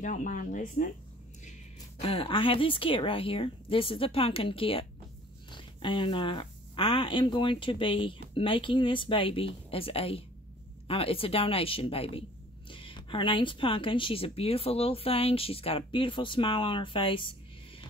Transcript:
Don't mind listening. I have this kit right here. This is the pumpkin kit. And I am going to be making this baby as it's a donation baby. Her name's Punkin. She's a beautiful little thing. She's got a beautiful smile on her face.